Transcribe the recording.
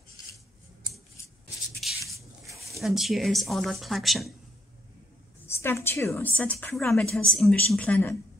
And here is all the collection. Step 2. Set parameters in Mission Planner.